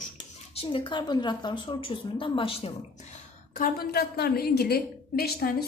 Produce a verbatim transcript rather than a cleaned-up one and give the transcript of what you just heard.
Şimdi karbonhidratlar soru çözümünden başlayalım. Karbonhidratlarla ilgili beş tane